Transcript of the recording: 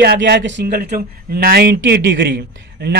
आ गया है कि single stroke 90 degree.